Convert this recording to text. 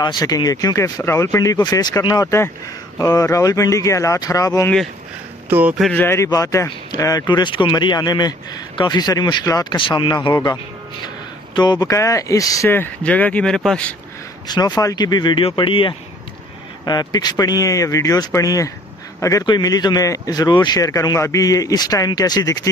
आ सकेंगे, क्योंकि रावलपिंडी को फेस करना होता है और रावलपिंडी के हालात ख़राब होंगे तो फिर ज़ाहिर बात है टूरिस्ट को मरी आने में काफ़ी सारी मुश्किलात का सामना होगा। तो बकाया इस जगह की मेरे पास स्नोफॉल की भी वीडियो पड़ी है, पिक्स पड़ी हैं या वीडियोस पड़ी हैं, अगर कोई मिली तो मैं ज़रूर शेयर करूँगा। अभी ये इस टाइम कैसी दिखती।